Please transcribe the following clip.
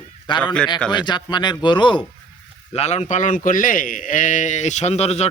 কারণ একই জাতমানের গরু লালন পালন করলে এই সৌন্দর্য।